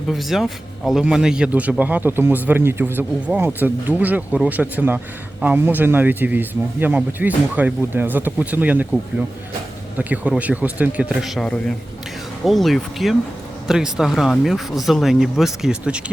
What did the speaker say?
Би взяв, але в мене є дуже багато, тому зверніть увагу, це дуже хороша ціна. А може, навіть і візьму. Я, мабуть, візьму, хай буде. За таку ціну я не куплю. Такі хороші хустинки тришарові. Оливки 300 грамів, зелені без кісточки.